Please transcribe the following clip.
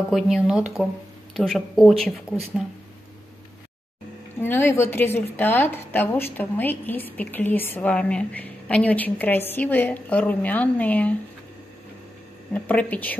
Новогоднюю нотку. Тоже очень вкусно. Ну и вот результат того, что мы испекли с вами. Они очень красивые, румяные, пропеченные.